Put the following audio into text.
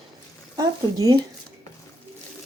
А тоді.